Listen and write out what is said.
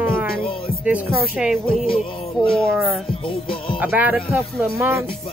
On this crochet wig for about a couple of months.